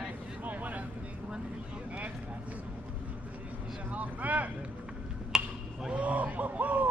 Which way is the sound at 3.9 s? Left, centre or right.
Right.